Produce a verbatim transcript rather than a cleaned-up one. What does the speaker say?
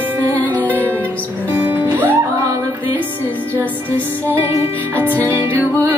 An Aries moon. All of this is just to say I tend to.